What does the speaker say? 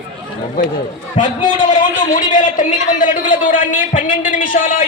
13వ round 3900 అడుగుల దూరాన్ని 12 నిమిషాల.